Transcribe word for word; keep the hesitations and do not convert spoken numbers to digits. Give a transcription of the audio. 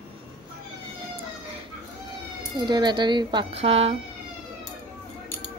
এটা ব্যাটারির পাখা।